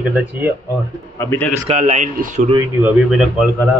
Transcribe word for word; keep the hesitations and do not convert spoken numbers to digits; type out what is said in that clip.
करना चाहिए। और अभी तक इसका लाइन शुरू ही नहीं हुआ, अभी मैंने कॉल करा।